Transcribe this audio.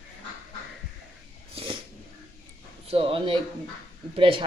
So অনেক প্রায়।